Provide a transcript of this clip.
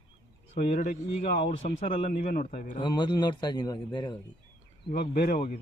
So ಎರಡು ಈಗ ಅವ್ರ ಸಂಸಾರ ಎಲ್ಲ ನೀವೇ ನೋಡ್ತಾ ಇದ್ದೀರಾ? ಮೊದಲು ನೋಡ್ತಾ ಇದ್ದೀನಿ, ಇವಾಗ ಬೇರೆ ಹೋಗಿ. ಇವಾಗ ಬೇರೆ ಹೋಗಿದೆ.